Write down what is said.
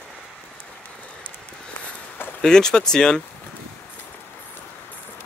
Wir gehen spazieren.